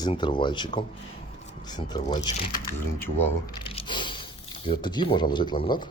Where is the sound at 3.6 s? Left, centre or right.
Centre.